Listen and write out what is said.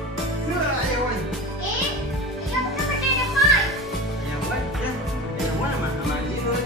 Ayawan. Eh, iya, kita berdua. Ayawan, ya. Ayawan, mah, mandi tu.